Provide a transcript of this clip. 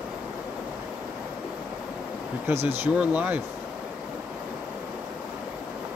Because it's your life.